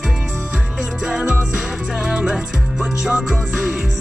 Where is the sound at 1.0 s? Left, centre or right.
Centre.